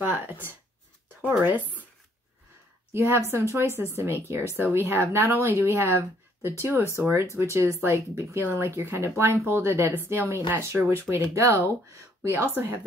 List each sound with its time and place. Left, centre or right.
1.4 s speech: right
2.9 s speech: right